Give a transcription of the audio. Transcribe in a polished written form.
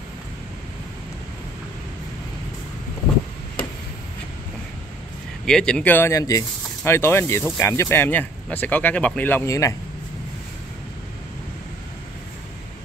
Ghế chỉnh cơ nha anh chị. Hơi tối anh chị thúc cảm giúp em nha. Nó sẽ có các cái bọc ni lông như thế này.